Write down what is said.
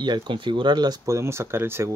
Y al configurarlas podemos sacar el seguro.